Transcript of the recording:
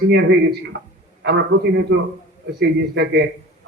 Senior হয়ে গেছি, আমরা প্রতিনিয়ত সেই জিনিসটাকে।